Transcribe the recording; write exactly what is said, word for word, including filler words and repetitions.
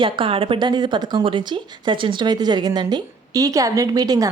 ఈ యొక్క ఆడబిడ్డ నిధి పథకం గురించి చర్చించడం అయితే జరిగిందండి. ఈ క్యాబినెట్ మీటింగ్.